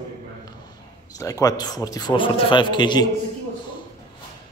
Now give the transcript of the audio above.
It's like what, 44, 45 kg. City, what's called?